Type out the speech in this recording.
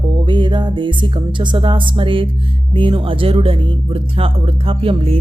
వేద దేశికం చ సదా స్మరేత్. నేను అజరుడని, వృద్ధాప్యం.